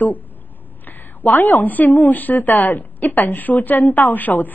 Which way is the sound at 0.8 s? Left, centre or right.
Left.